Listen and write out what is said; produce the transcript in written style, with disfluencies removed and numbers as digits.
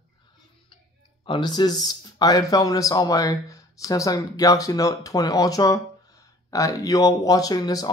I am filming this on my Samsung Galaxy Note 20 Ultra. You are watching this.